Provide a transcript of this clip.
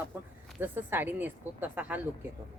आपण जसं साडी नेसतो तसा हा लुक येतो.